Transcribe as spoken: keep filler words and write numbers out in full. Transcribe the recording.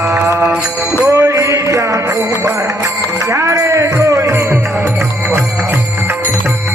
डोईच्या कोपरा, घ्या रे डोईच्या.